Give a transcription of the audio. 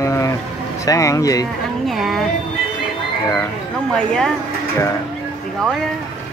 Sáng ăn gì? Ăn ở nhà. Dạ. Nấu mì á. Dạ. Mì gói á.